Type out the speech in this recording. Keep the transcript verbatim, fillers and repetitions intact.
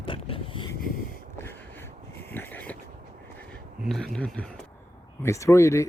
Мы строили.